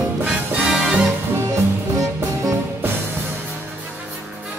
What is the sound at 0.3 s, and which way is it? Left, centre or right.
Music, centre.